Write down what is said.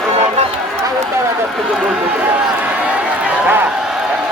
হ্যাঁ।